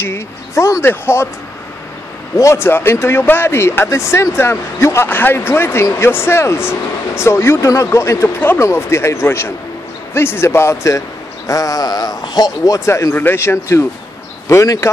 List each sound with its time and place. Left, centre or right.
0.0 s speech: left
2.3 s a man's voice: left
13.1 s speech: left